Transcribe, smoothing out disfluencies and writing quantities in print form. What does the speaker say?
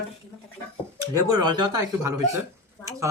লেবুর রস দেওয়াটা একটু ভালো হয়েছে।